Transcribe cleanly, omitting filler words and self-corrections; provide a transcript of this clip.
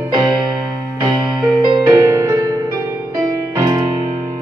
(no speech)